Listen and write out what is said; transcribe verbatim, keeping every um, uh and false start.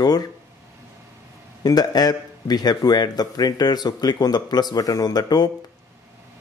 Store. In the app we have to add the printer, so click on the plus button on the top.